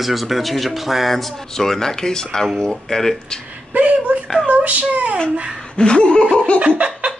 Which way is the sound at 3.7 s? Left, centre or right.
Right.